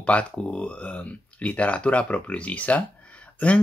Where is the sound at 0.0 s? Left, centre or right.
Left.